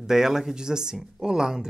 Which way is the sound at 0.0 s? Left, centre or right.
Centre.